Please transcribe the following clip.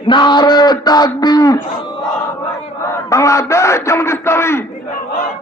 নারে তাকবীর, বাংলাদেশ জামায়াতে ইসলামী।